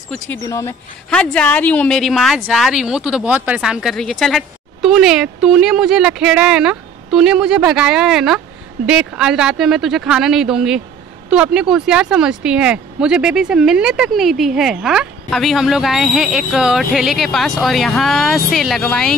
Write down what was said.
कुछ ही दिनों में। हाँ जा रही हूँ मेरी माँ, जा रही हूँ, तू तो बहुत परेशान कर रही है, चल हट। तूने मुझे लखेड़ा है ना, तूने मुझे भगाया है ना, देख आज रात में मैं तुझे खाना नहीं दूंगी। तू अपने को होशियार समझती है, मुझे बेबी से मिलने तक नहीं दी है। हाँ अभी हम लोग आए हैं एक ठेले के पास और यहाँ से लगवाएंगे।